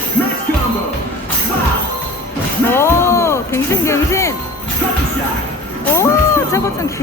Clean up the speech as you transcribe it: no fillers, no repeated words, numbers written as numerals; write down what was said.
오, 갱신, 갱신. 오, 최고참.